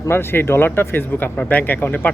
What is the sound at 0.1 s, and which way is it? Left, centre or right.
Speech, left.